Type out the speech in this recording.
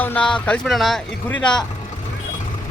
ಅವನ್ನ ಕಳಿಸ್ಬಿಡೋಣ ಈ ಕುರಿನ.